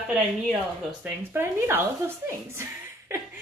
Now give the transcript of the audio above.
Not that I need all of those things, but I need all of those things.